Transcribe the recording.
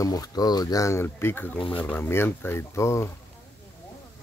Estamos todos ya en el pique con herramientas y todo.